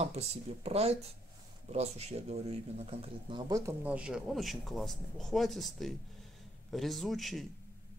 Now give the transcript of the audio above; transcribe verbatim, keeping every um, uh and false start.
Сам по себе Pride, раз уж я говорю именно конкретно об этом ноже, он очень классный, ухватистый, резучий.